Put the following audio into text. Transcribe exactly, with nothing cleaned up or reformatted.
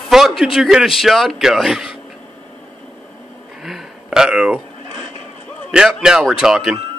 Fuck did you get a shotgun? Uh-oh. Yep, now we're talking.